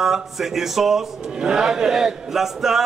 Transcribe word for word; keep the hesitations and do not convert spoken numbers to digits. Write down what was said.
C'est Essos. La star.